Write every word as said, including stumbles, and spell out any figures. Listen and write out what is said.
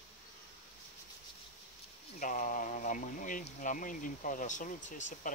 Da, la mâini, la mâini, din cauza soluției, se pare.